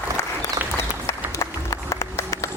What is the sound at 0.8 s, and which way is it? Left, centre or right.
Applause, left.